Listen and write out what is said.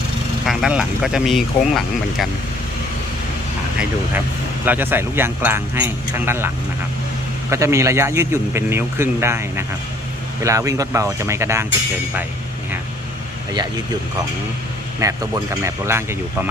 ทางด้านหลังก็จะมีโค้งหลังเหมือนกัน ให้ดูครับ เราจะใส่ลูกยางกลางให้ข้างด้านหลังนะครับ ก็จะมีระยะยืดหยุ่นเป็นนิ้วครึ่งได้นะครับ เวลาวิ่งรถเบาจะไม่กระด้างจนเกินไปนี่ฮะ ระยะยืดหยุ่นของแหนบตัวบนกับแหนบตัวล่างจะอยู่ประมาณ